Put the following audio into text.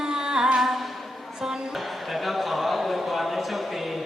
สน แต่ก็ขออวยพรให้โชคดี